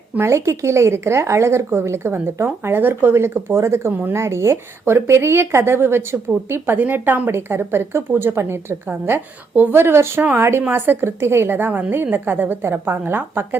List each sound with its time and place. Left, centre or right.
0.2 s speech: right